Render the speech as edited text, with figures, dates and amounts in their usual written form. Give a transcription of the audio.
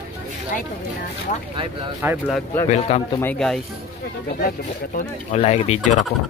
Hi vlog. Hi vlog. Welcome to my guys. Vlog. Wala video ra ko.